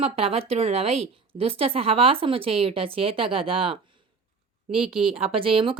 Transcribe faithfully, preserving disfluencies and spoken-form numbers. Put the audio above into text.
ప్రవర్తుడవై దుష్ట సహవాసము చేయుట చేతగదా నీకి అపజయము.